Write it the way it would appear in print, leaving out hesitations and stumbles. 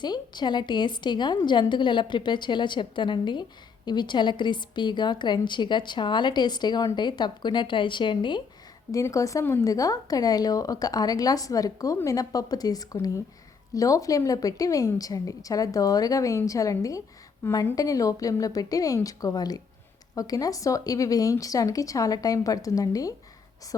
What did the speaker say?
చాలా టేస్టీగా జంతికలు ఎలా ప్రిపేర్ చేయాలో చెప్తానండి. ఇవి చాలా క్రిస్పీగా, క్రంచీగా, చాలా టేస్టీగా ఉంటాయి. తప్పకుండా ట్రై చేయండి. దీనికోసం ముందుగా కడాయిలో ఒక అర గ్లాస్ వరకు మినప్పప్పు తీసుకుని లో ఫ్లేమ్లో పెట్టి వేయించండి. చాలా దోరగా వేయించాలండి. మంటని లో ఫ్లేమ్లో పెట్టి వేయించుకోవాలి, ఓకేనా? సో ఇవి వేయించడానికి చాలా టైం పడుతుందండి. సో